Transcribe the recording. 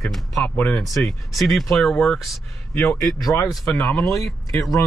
Can pop one in and see. CD player works. You know, it drives phenomenally. It runs.